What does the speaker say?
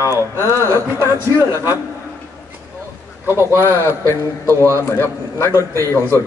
แล้วพี่ตามเชื่อเหรอครับ เขาบอกว่าเป็นตัวเหมือนกับนักดนตรีของส่วน